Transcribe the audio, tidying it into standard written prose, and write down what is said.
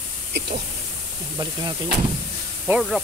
Ito. Balik na natin yun. Four drop.